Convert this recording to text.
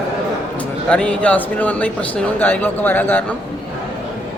കാരണം ഈ ജാസ്മിന് വന്ന ഈ പ്രശ്നങ്ങളും കാര്യങ്ങളൊക്കെ വരാൻ കാരണം.